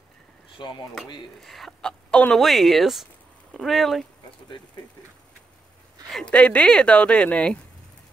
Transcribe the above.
Show them on the Wiz. On the Wiz? Really? That's what they depicted. They did though, didn't they?